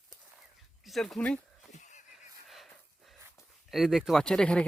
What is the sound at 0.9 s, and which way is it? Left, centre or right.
Speech, centre.